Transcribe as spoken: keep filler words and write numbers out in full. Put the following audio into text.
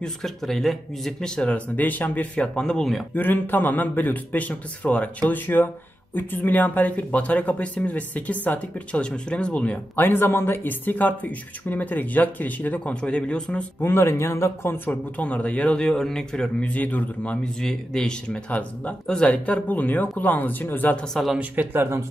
yüz kırk lira ile yüz yetmiş lira arasında değişen bir fiyat bandı bulunuyor. Ürün tamamen Bluetooth beş nokta sıfır olarak çalışıyor. üç yüz miliamperlik bir batarya kapasitemiz ve sekiz saatlik bir çalışma süremiz bulunuyor. Aynı zamanda S D kart ve üç buçuk milimetrelik jack girişiyle de kontrol edebiliyorsunuz. Bunların yanında kontrol butonları da yer alıyor. Örnek veriyorum, müziği durdurma, müziği değiştirme tarzında özellikler bulunuyor. Kullanmanız için özel tasarlanmış petlerden